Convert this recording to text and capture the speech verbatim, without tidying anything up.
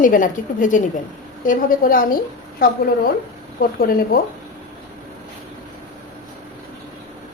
নেবেন আর কি, একটু ভেজে নেবেন। তো এভাবে করে আমি সবগুলো রোল কোট করে নেব।